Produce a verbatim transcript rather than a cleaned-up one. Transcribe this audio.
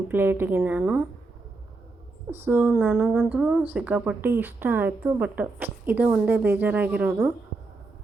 ಪ್ಲೇಟಿಗೆ ನಾನು. ಸೊ ನನಗಂತೂ ಸಿಕ್ಕಾಪಟ್ಟೆ ಇಷ್ಟ ಆಯಿತು. ಬಟ್ ಇದು ಒಂದೇ ಬೇಜಾರಾಗಿರೋದು.